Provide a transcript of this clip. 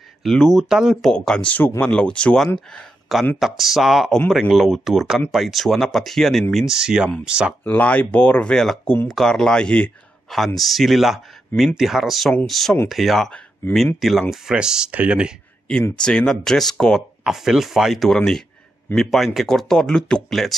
Lu tal pawh kan suk hman loh chuan kan taksa awm reng lo tur kan paih chhuahna Pathianin min siam sak lai bawr vela kum kar lai hi han sil ila min ti harh sawng sawng thei a, min ti lang fresh thei a ni. Incheina dress code a fel fai tur a ni. Mipain kekawr tawt lutuk leh.